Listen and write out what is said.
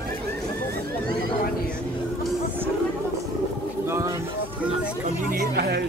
No, no, no,